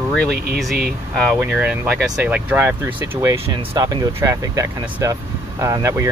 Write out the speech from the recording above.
Really easy when you're in, like I say, like drive-through situations, stop and go traffic, that kind of stuff. That way you're